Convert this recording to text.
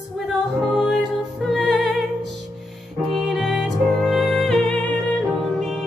With a heart of flesh, in aeternum.